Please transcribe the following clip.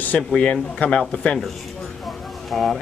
Simply come out the fender.